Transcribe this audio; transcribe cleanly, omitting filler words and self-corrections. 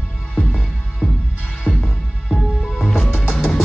(no speech)